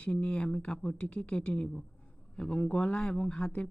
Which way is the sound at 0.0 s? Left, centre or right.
Left.